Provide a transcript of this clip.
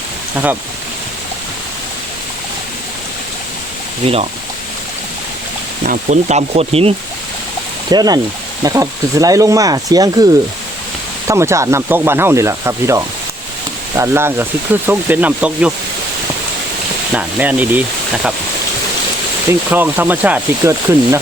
นะครับ พี่น้อง น้ำฝนตามโขดหินแถวนั้นนะครับ ก็สิไหลลงมา เสียงคือธรรมชาติน้ำตกบ้านเฮานี่แหละครับพี่น้อง ด้านล่างก็สิคือทรงเป็นน้ำตกอยู่ นั่นแม่นอีหลีนะครับ เป็นคลองธรรมชาติที่เกิดขึ้นนะ